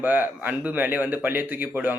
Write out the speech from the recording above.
அன்பு மேலே வந்து பள்ளியை தூக்கி போடுவாங்க.